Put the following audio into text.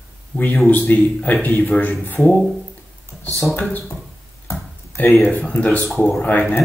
We use the IP version 4 socket AF underscore inet.